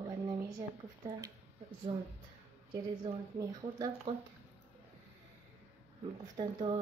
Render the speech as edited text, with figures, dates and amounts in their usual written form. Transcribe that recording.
نمی‌شه گفته زوند جری زوند می‌خورد اوقات. گفتن تا.